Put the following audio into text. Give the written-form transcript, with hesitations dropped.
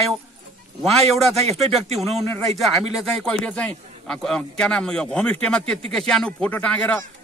उहाँ एउटा चाहिँ यस्तै व्यक्ति हुनुहुने रहेछ। हामीले चाहिँ कहिले चाहिँ क्या नाम यो होमस्टेमा त्यत्तिकै सानो फोटो टाँगेर।